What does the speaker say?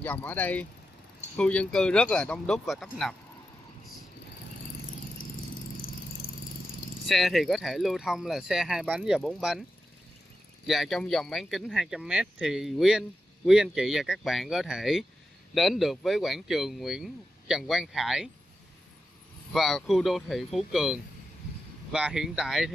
Vòng ở đây khu dân cư rất là đông đúc và tấp nập. Xe thì có thể lưu thông là xe hai bánh và bốn bánh. Và trong vòng bán kính 200m thì quý anh chị và các bạn có thể đến được với quảng trường Trần Quang Khải và khu đô thị Phú Cường. Và hiện tại.